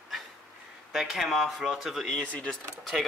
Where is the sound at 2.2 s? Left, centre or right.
Left.